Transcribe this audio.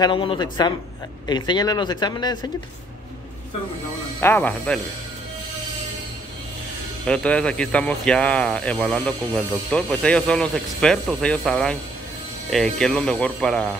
Dejaron unos exámenes. Enséñale los exámenes, señor. Ah, va, dale. Pero entonces aquí estamos ya evaluando con el doctor. Pues ellos son los expertos, ellos sabrán qué es lo mejor para.